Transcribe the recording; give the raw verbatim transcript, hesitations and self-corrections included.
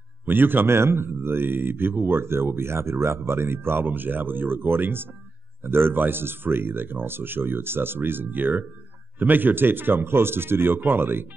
When you come in, the people who work there will be happy to rap about any problems you have with your recordings, and their advice is free. They can also show you accessories and gear to make your tapes come close to studio quality.